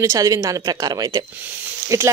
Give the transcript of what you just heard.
చదివిన దాని ప్రకారం అయితే. ఇట్లా.